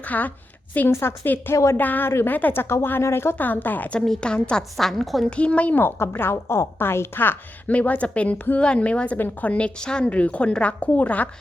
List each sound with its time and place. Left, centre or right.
0.0 s a woman's voice: left
0.9 s a woman's voice: left
2.0 s a woman's voice: left
3.3 s a woman's voice: left
4.0 s a woman's voice: centre
5.3 s a woman's voice: centre
5.8 s a woman's voice: left
6.3 s a woman's voice: left
7.7 s a woman's voice: left